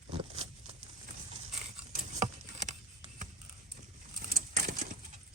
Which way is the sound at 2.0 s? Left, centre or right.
Right.